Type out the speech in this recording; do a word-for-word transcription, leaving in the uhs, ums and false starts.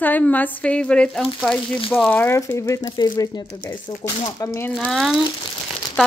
Time mas favorite ang Fudgee Bar. Favorite na favorite niya to, guys. So, kumuha kami ng